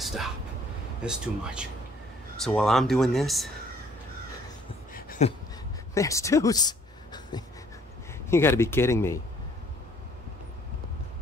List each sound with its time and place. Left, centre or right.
0.0 s vehicle: centre
1.0 s speech: centre
5.2 s a sound: left
5.9 s speech: centre